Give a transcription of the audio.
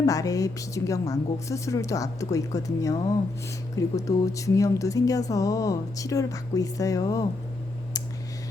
말에 비중격 만곡 수술을 또 앞두고 있거든요. 그리고 또 중이염도 생겨서 치료를 받고 있어요.